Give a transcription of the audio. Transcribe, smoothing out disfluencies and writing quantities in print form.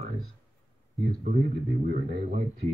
He is believed to be wearing a white